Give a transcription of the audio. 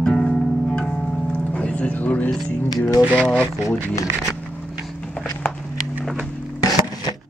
I search for a single daffodil.